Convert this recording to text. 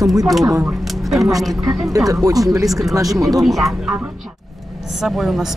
Мы дома, потому что это очень близко к нашему дому. С собой у нас